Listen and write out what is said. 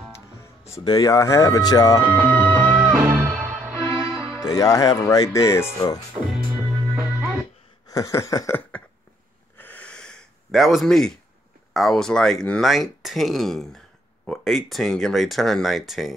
So there y'all have it, y'all. There y'all have it right there. So that was me. I was like 19 or 18, getting ready to turn 19.